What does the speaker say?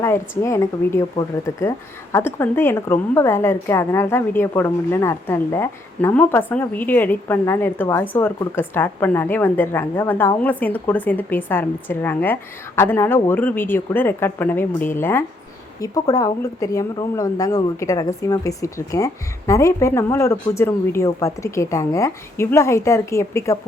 ஆயிடுச்சுங்க எனக்கு வீடியோ போடுறதுக்கு. அதுக்கு வந்து எனக்கு ரொம்ப வேலை இருக்குது, அதனால தான் வீடியோ போட முடியலன்னு அர்த்தம் இல்லை. நம்ம பசங்க வீடியோ எடிட் பண்ணலான்னு எடுத்து வாய்ஸ் ஓவர் கொடுக்க ஸ்டார்ட் பண்ணாலே வந்துடுறாங்க. வந்து அவங்களும் சேர்ந்து கூட சேர்ந்து பேச ஆரம்பிச்சிடுறாங்க. அதனால் ஒரு வீடியோ கூட ரெக்கார்ட் பண்ணவே முடியல. இப்போ கூட அவங்களுக்கு தெரியாமல் ரூமில் வந்தாங்க உங்ககிட்ட ரகசியமாக பேசிகிட்டு இருக்கேன். நிறைய பேர் நம்மளோட பூஜை ரூம் வீடியோவை பார்த்துட்டு கேட்டாங்க, இவ்வளோ ஹைட்டாக இருக்குது எப்படிக்கா?